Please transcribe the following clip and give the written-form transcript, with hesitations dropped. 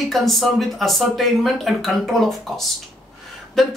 Concerned with ascertainment and control of cost. Then